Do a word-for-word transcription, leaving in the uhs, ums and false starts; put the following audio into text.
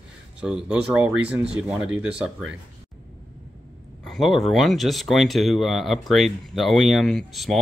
So those are all reasons you'd want to do this upgrade. Hello everyone, just going to uh, upgrade the O E M small.